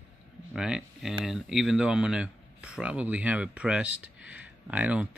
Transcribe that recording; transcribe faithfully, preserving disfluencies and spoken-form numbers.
Right? And even though I'm gonna probably have it pressed, I don't